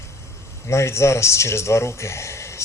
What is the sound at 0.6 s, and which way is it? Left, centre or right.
Speech, left.